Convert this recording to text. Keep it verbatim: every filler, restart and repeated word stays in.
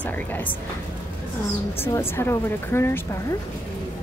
Sorry guys. Um, so let's head over to Crooner's Bar.